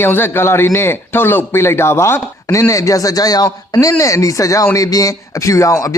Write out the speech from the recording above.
ရောင်စက်ကာလာတွေနဲ့ထုတ်လုပ်ပေးလိုက်တာပါ။အနက်နဲ့အပြာစက်ကြားရောင်အနက်နဲ့အနီစက်ကြားရောင်နေပြင်အဖြူရောင်အ